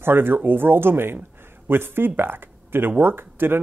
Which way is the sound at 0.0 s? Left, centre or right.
Right.